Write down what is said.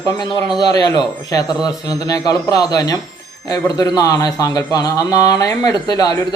എന്ന് പറയുന്നത് അറിയാലോ, ക്ഷേത്ര ദർശനത്തിനേക്കാളും പ്രാധാന്യം ഇവിടുത്തെ ഒരു നാണയ സാങ്കല്പമാണ്. ആ നാണയം എടുത്ത് ലാലൂർ